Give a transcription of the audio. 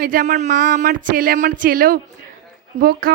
এই যে আমার মা, আমার ছেলেও ভোগ খাওয়া।